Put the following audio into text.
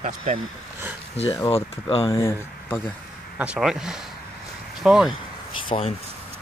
That's bent. Is it? Oh, oh yeah, bugger. That's all right. It's fine. It's fine.